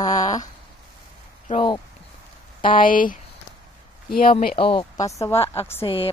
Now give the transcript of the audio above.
โรคไต เยี่ยวไม่ออก ปัสสาวะอักเสบ